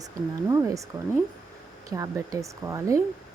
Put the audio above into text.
వేసుకున్నాను. వేసుకొని క్యాప్ పెట్టేసుకోవాలి.